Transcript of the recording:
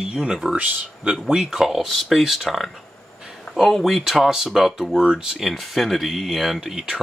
Universe that we call space-time. Oh, we toss about the words infinity and eternity.